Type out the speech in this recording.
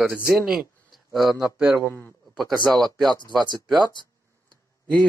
Резины на первом показала 5,25 и